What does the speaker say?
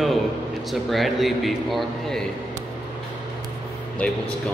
No, it's a Bradley BRA. Label's gone.